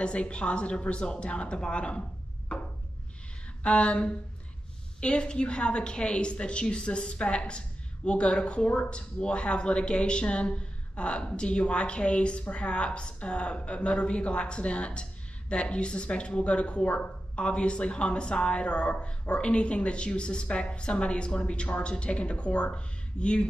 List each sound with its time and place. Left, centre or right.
0.0 s a woman's voice: left
2.5 s a sound: left
3.6 s a woman's voice: left